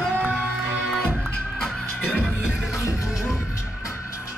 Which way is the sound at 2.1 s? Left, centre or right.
Left.